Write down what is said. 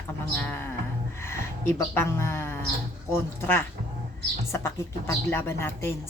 Mga iba pang kontra sa pakikipaglaban natin.